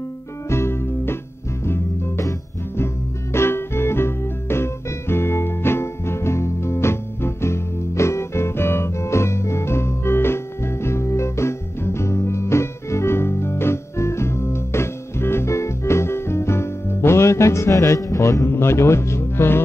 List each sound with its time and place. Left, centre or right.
0.5 s music: left
3.3 s music: left